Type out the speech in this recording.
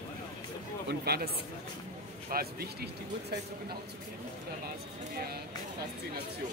Und war es wichtig, die Uhrzeit so genau zu kennen, oder war es mehr Faszination?